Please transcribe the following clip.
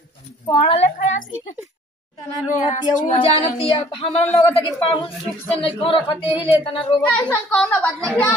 पढ़ल लिखल। तना रोवतिया उ जानतिया, हमरा लगता कि पाहुन सुख से नहीं खो रखते ही ले तना रोवतिया। ऐसन कौनो बात नहीं।